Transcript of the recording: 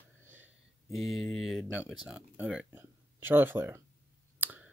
No, it's not. Okay. Charlotte Flair.